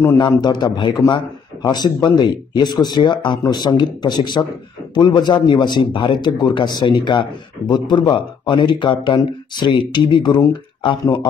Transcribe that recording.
नाम दर्ता भएकोमा हर्षित बन्दै यसको श्रेय आफ्नो संगीत प्रशिक्षक पुलबजार निवासी भारतीय गोर्खा सैनिकका भूतपूर्व अनरी कप्तान श्री टीबी गुरुङ आफ्नो।